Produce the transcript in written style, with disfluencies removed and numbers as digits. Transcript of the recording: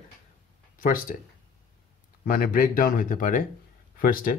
ফার্স্টে, মানে ব্রেকডাউন হইতে পারে ফার্স্টে।